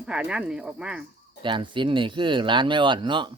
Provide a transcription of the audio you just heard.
ผ่ายันนี่ออกมา จานศิลป์นี่คือร้านแม่อ่อนเนาะ